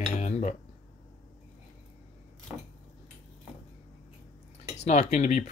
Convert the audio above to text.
But it's not going to be